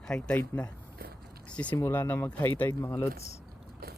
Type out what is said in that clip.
High tide na. Sisimula na mag high tide, mga lods.